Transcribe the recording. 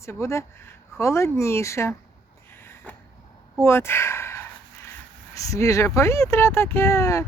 Буде холодніше. От. Свіже повітря таке.